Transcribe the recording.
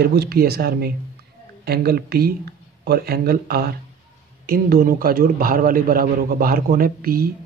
त्रिभुज PSR में angle P और एंगल R, इन दोनों का जोड़ बाहर वाले बराबर होगा। बाहर कौन है? P।